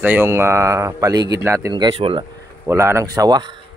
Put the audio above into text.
Na yung paligid natin guys, wala nang sawa.